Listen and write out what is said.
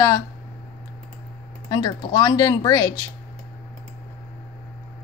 Under Blondin Bridge.